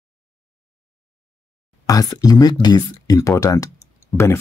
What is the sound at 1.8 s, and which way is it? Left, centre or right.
Speech, left.